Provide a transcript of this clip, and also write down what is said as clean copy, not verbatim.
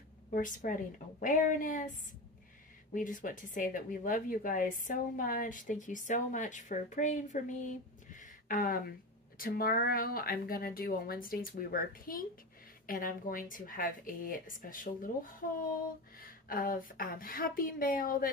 We're spreading awareness. We just want to say that we love you guys so much. Thank you so much for praying for me. Tomorrow I'm going to do on Wednesdays We Wear Pink, and I'm going to have a special little haul of happy mail that